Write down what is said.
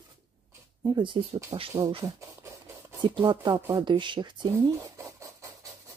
И вот здесь вот пошла уже теплота падающих теней.